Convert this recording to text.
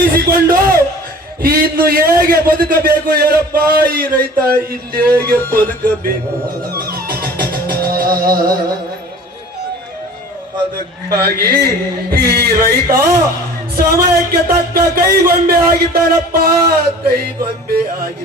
ಸಹಿಸಿಕೊಂಡು ಇನ್ನು ಹೇಗೆ ಬದುಕಬೇಕು ಹೇಳಪ್ಪ? ಈ ರೈತ ಇನ್ನೇಗೆ ಬದುಕಬೇಕು? ಅದಕ್ಕಾಗಿ ಈ ರೈತ ಸಮಯಕ್ಕೆ ತಕ್ಕ ಕೈಗೊಂಬೆ ಆಗಿದ್ದಾನಪ್ಪ, ಕೈಗೊಂಬೆ ಆಗಿ.